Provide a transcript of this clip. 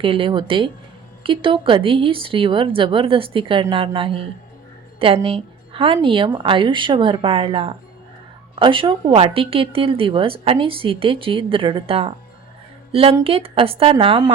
केले होते की तो कधीही स्त्रीवर जबरदस्ती करणार नाही. त्याने हा नियम आयुष्यभर पाळला. अशोक वाटिकेतील दिवस आणि सीतेची दृढता. लंकेत असताना.